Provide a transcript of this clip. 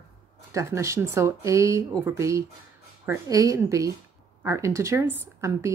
Definition, so A over B, where A and B are integers and B.